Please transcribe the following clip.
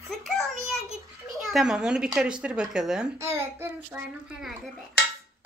Sıkılmıyor, gitmiyor. Tamam, onu bir karıştır bakalım. Evet, benim slime'ım herhalde beyaz.